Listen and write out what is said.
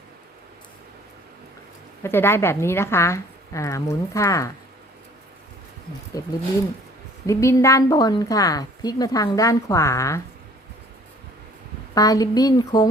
ก็จะได้แบบนี้นะคะ หมุนค่ะ เก็บริบบิ้น ริบบิ้นด้านบนค่ะพลิกมาทางด้านขวา ปลายริบบิ้นโค้ง